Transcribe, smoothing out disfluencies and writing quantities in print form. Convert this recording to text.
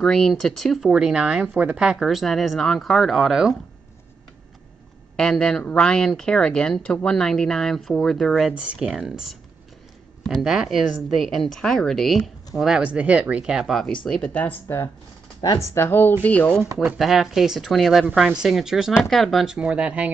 Green to 249 for the Packers, and that is an on-card auto. And then Ryan Kerrigan to 199 for the Redskins. And that is the entirety. Well, that was the hit recap, obviously, but that's the whole deal with the half case of 2011 Prime Signatures. And I've got a bunch more that hanging.